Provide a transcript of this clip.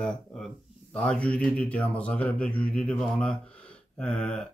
Daha güclü idi, Dinamo Zagreb də güclü idi və ona.